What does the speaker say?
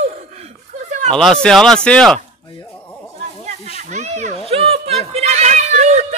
Olha lá assim, olha lá assim, ó. Aí, ó, ó, ó, ó. Ixi, nem entrou, ó. Chupa, filha da fruta!